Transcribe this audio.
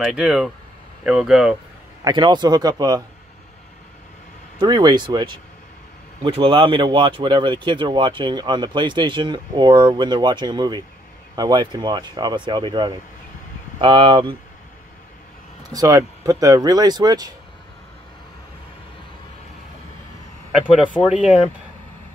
I do, it will go. I can also hook up a three-way switch, which will allow me to watch whatever the kids are watching on the PlayStation or when they're watching a movie. My wife can watch. Obviously, I'll be driving. So I put the relay switch. I put a 40 amp.